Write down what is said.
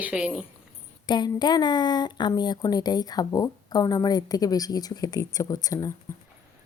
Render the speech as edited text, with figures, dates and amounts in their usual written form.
হয়ে নি। ট্যান ট্যানা, আমি এখন এটাই খাবো, কারণ আমার এর থেকে বেশি কিছু খেতে ইচ্ছে করছে না।